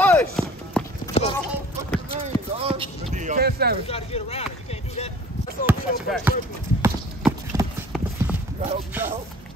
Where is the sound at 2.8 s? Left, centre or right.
Right.